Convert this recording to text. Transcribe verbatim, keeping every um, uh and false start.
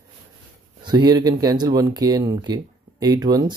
So here you can cancel one k and k, eight ones.